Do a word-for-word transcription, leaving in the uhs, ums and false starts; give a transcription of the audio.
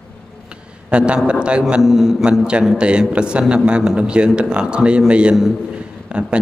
តាមពិតទៅមិនមិនចឹងទេប្រសិនបើមនុស្សយើងទាំងអស់គ្នាមាន។